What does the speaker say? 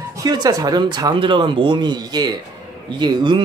히읗자 자음 들어간 모음이 이게.